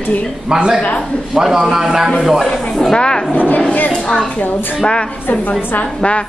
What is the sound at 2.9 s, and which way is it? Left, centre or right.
Speech, left.